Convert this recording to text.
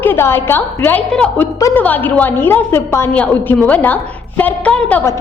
ಆರೋಗ್ಯದಾಯಕ ರೈತರ ಉತ್ಪನ್ನವಾಗಿರುವ ನೀರಾಸ್ ಪಾನೀಯ ಉದ್ಯಮವನ್ನ ಸರ್ಕಾರದ ವತಿ.